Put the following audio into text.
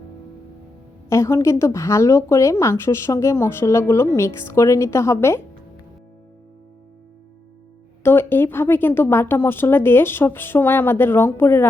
এখন কিন্তু ভালো করে মাংসের সঙ্গে মশলাগুলো মিক্স করে নিতে হবে। তো এইভাবে কিন্তু বাটা মশলা দিয়ে সব সময় আমাদের রংপুরের।